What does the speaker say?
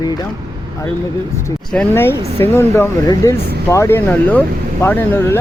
இடம் அருள்மிகு ஸ்ரீ சென்னை செங்குன்றம் ரெட்டில்ஸ் பாடியநல்லூரில்.